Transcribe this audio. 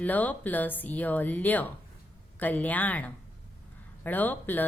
ल प्लस य ल्य, कल्याण. ळ प्लस.